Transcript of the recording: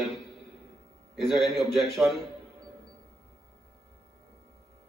Is there any objection?